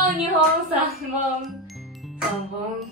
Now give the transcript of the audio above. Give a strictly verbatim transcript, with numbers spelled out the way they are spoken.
にほん、さんぼん、さんぼん。